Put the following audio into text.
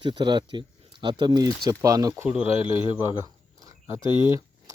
तिथं राहते. आता मी हिचे पानं खोडू राहिलो, हे बघा. आता हे.